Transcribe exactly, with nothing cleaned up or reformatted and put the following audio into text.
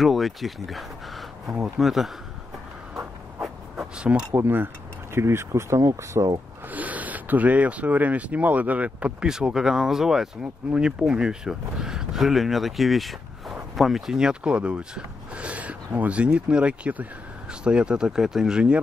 Тяжелая техника. Вот, но это самоходная артиллерийская установка САУ. Тоже я ее в свое время снимал и даже подписывал, как она называется. Ну, ну не помню и все. К сожалению, у меня такие вещи в памяти не откладываются. Вот, зенитные ракеты стоят. Это какая-то инженерная.